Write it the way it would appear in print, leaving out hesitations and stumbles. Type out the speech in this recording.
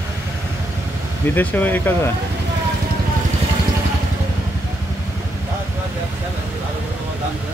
বিদেশেও এই কাজ হয়?